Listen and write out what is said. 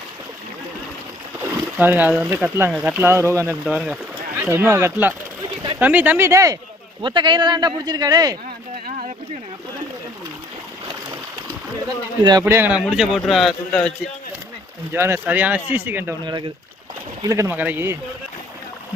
பாருங்க, அது வந்து கட்டலாங்க, கட்டலா ரோகம் வந்துட்டு பாருங்க. செம்ம கட்டலா. தம்பி தம்பி டேய், ஒத்த கையில தான்டா பிடிச்சிருக்கா டேய். இது அப்படியே அங்கே நான் முடிச்ச போட்டுருவா துண்டை வச்சு. கொஞ்சம் சரியான சிசி கண்டை ஒன்று கிடக்குது, இழுக்கணுமா கரைக்கு?